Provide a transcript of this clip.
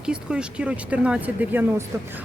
Кісткою шкірою 14,90.